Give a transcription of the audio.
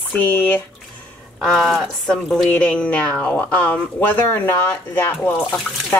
See some bleeding now. Whether or not that will affect